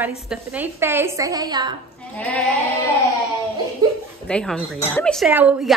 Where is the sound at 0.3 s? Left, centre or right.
Centre.